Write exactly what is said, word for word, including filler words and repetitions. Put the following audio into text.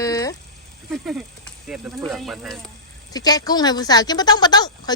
อ เสียบน้ำเปลือกมันฮะ จะแกะกุ้งให้ผู้สาวกินบ่ต้องบ่ต้องขอย